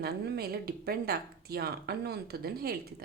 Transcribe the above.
ನನ್ನ ಮೇಲೆ ಡಿಪೆಂಡ್ ಆಗ್ತೀಯಾ ಅನ್ನುವಂಥದ್ದನ್ನು ಹೇಳ್ತಿದ್ದಾರೆ.